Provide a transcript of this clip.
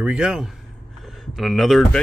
Here we go. Another adventure.